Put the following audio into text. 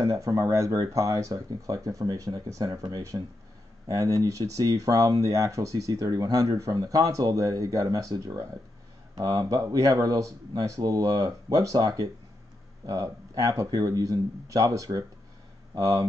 Send that from my Raspberry Pi so I can collect information, I can send information. And then you should see from the actual CC3100 from the console that it got a message arrived. But we have our little nice little WebSocket app up here with using JavaScript.